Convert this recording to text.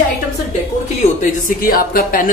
Item sir decor के लिए होते हैं, जैसे कि आपका पैनल।